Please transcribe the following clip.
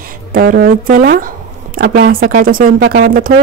तर चला, आपला सकाळच्या स्वयंपाकामधला थोडा.